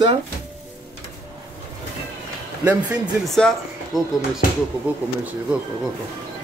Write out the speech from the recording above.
Sa, lè m fin di l sa, poko mesye, poko, poko mesye, poko, poko.